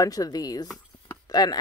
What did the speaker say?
Bunch of these, and